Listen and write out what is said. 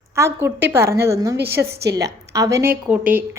ആ കുട്ടി പറഞ്ഞതൊന്നും വിശ്വസിച്ചില്ല. അവനെ കൂട്ടി.